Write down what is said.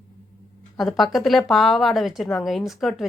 அது பக்கத்தில் பாவாடை வச்சுருந்தாங்க, இன்ஸ்கர்ட்.